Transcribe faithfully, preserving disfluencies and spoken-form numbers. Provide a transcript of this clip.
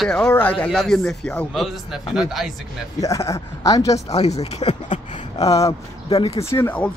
All right, I love your nephew. Moses nephew, not Isaac nephew. Yeah, I'm just Isaac. uh, then you can see an old.